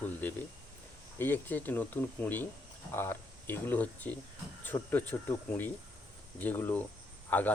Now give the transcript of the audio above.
ফুল দেবে। এই একটি নতুন কুঁড়ি, আর এগুলো হচ্ছে ছোট্ট ছোট্ট কুঁড়ি যেগুলো আগামী।